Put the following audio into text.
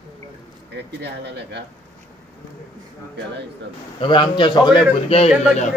कितें आसा जाल्यार का? आमचे सगळे भुरगे येयलेले.